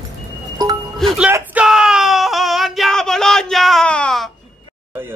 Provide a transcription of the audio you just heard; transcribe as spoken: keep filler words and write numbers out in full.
Let's go! Andiamo Bologna!